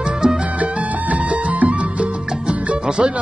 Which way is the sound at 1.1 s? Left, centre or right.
Right.